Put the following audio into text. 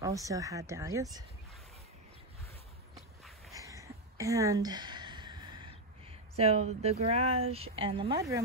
Also had dahlias. And so the garage and the mudroom